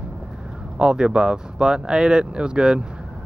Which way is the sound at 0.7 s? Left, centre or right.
Centre.